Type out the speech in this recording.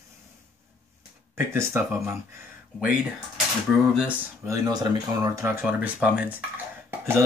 Pick this stuff up, man. Wade, the brewer of this, really knows how to make unorthodox water-based pomades. His other